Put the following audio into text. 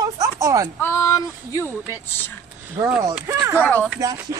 Up on? You, bitch. Girl. Girl. Snatch you.